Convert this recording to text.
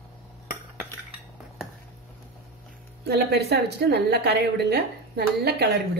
நல்லா பெருசாக வச்சுட்டு நல்லா கரைய விடுங்க. நல்லா கிளறி விடுங்க.